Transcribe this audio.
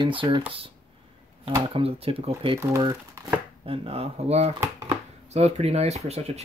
Inserts. Comes with typical paperwork and a lock. So that was pretty nice for such a cheap.